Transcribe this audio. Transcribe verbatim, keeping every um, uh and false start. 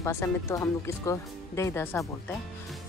भाषा में तो हम लोग इसको दे दशा बोलते हैं।